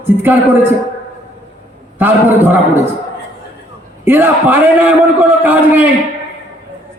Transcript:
চিৎকার করেছে, তারপরে ধরা পড়েছে। এরা পারে না এমন কোনো কাজ নেই।